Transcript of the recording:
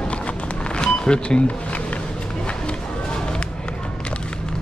13.